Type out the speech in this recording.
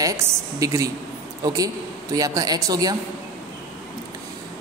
X degree. Okay, तो ये आपका x हो गया।